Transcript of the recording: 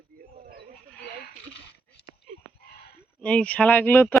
এই শালাগুলো তো।